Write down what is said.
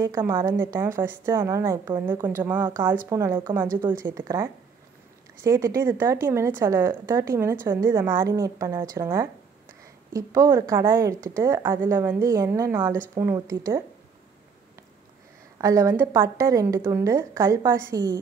சேர்க்க மறந்துட்டேன் ஃபஸ்ட்டு. அதனால் நான் இப்போ வந்து கொஞ்சமாக 1/4 ஸ்பூன் அளவுக்கு மஞ்சள் தூள் சேர்த்துக்கிறேன். சேர்த்துட்டு இது 30 மினிட்ஸ் வந்து இதை மேரினேட் பண்ண வச்சுருங்க. இப்போ ஒரு கடாய் எடுத்துகிட்டு அதில் வந்து எண்ணெய் 4 ஸ்பூன் ஊற்றிட்டு அதில் வந்து பட்டை 2 துண்டு, கல்பாசி.